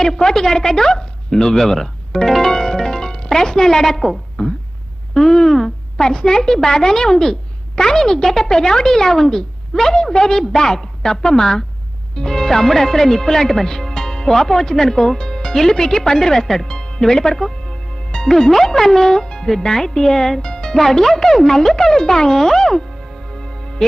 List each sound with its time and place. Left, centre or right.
0.0 s speech: centre
2.2 s music: centre
3.2 s a woman's voice: centre
4.4 s a sound: left
5.2 s speech: left
5.5 s a sound: centre
6.0 s a woman's voice: left
16.6 s music: left
17.0 s speech: centre
20.4 s music: left
21.0 s speech: centre
23.3 s music: left